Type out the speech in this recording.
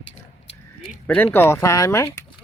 ไปเล่นก่อทรายไหม?